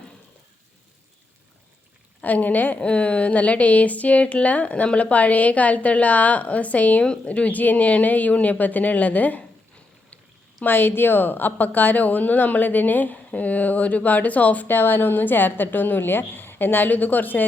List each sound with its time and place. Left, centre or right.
2.2 s a woman's voice: left
10.6 s speech: left